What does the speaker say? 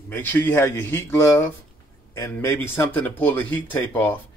Make sure you have your heat glove and maybe something to pull the heat tape off.